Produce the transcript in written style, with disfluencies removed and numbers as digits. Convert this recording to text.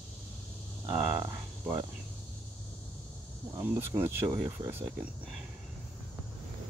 But I'm just gonna chill here for a second.